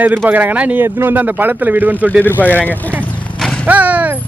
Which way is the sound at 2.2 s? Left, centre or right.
Left.